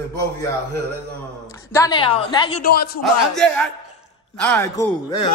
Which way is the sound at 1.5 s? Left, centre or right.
Centre.